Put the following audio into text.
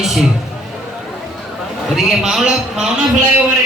ওদিকে মাওনা ফ্লাইওভারের।